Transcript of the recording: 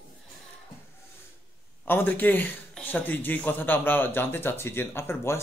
আমাদেরকে সাথে যে কথাটা আমরা জানতে চাচ্ছি যে আপনার বয়স।